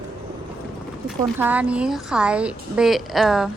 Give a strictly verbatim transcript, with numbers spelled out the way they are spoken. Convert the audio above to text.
ทุกคนคะอันนี้ขายเบเอ่อ